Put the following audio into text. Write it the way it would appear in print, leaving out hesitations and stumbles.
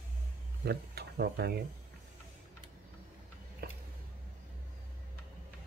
แล้วถอดออกอย่างนี้